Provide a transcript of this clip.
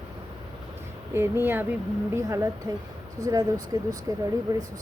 એની આવી ભૂંડી હાલત થઈ. સુશીલા ધુસકે ધુસકે રડી પડી.